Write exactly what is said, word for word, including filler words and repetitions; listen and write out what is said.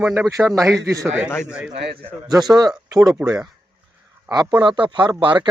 म्हणण्यापेक्षा नाहीच दिसत आहे. जसं थोडं पुढे या, आपण आता फार बारका.